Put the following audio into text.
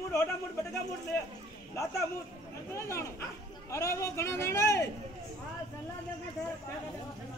मूठ, होटा मूठ, बटका मूठ ले, लाता मूठ। अरे वो घणा जाणे। हाँ, सलाह देखो सर।